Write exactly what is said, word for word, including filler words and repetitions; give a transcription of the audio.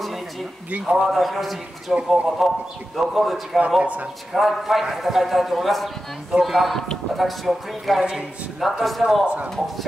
一日、川田博区長候補と残る時間を力いっぱい戦いたいと思います。どうか私を区議会に何としてもお口。